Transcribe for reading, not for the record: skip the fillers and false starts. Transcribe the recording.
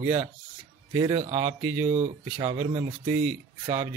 गया। फिर आपकी जो पेशावर में मुफ्ती साहब।